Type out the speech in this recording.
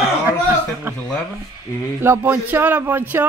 Ours, he said was 11. Lo ponchó, lo ponchó.